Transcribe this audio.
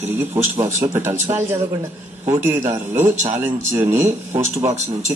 తిరిగి post box లో పెట్టాల్సి వాళ్ళు చదవకుండా. పోటీదారులు ఛాలెంజ్ ని పోస్ట్ బాక్స్ నుంచి.